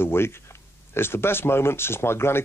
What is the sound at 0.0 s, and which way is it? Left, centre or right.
Speech, left.